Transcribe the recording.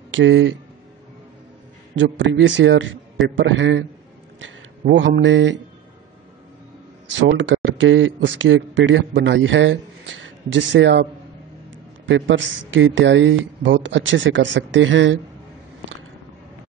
के जो previous year paper हैं वो हमने सोल्व करके उसकी एक पीडीएफ बनाई है, जिससे आप पेपर्स की तैयारी बहुत अच्छे से कर सकते हैं।